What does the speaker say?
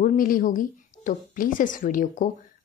मिली होगी। तो प्लीज़ इस वीडियो को